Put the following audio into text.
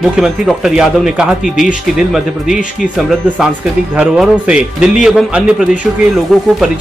मुख्यमंत्री डॉक्टर यादव ने कहा कि देश के दिल मध्य प्रदेश की समृद्ध सांस्कृतिक धरोहरों से दिल्ली एवं अन्य प्रदेशों के लोगों को परिचित।